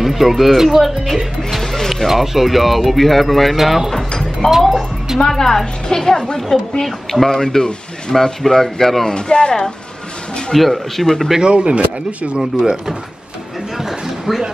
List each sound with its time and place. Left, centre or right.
0.0 s speech: centre
2.0 s speech: centre
4.1 s music: centre
5.2 s speech: centre
9.1 s speech: left
10.5 s speech: centre
11.4 s speech: right
12.4 s speech: centre
13.7 s a sound: centre